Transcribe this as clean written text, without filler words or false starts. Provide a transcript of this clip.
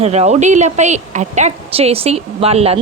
రౌడీలపై attack చేసి వాళ్ళ.